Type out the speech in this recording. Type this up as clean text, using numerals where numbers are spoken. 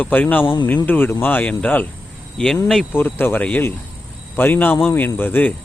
பரிணாமம் நின்று விடுமா என்றால், என்னை பொறுத்தவரையில் பரிணாமம் என்பது.